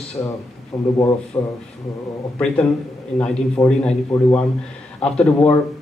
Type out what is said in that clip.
From the War of Britain in 1940, 1941. After the war,